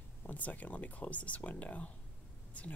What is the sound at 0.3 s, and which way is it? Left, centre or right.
Speech, left.